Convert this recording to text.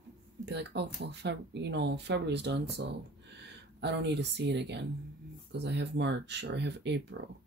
Be like, oh, well, February's done, so I don't need to see it again because I have March or I have April.